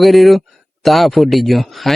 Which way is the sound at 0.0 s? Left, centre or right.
Centre.